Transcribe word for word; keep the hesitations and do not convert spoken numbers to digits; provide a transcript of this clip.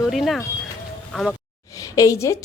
না আমাকে। এই যে।